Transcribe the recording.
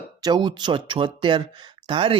1476, ધારી.